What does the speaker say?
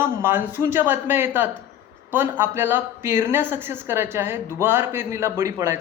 मान्सूनच्या बातम्या येतात, पण आपल्याला पेरण्या सक्सेस करायच्या आहे, दुबार पेरणीला बळी पडायचं.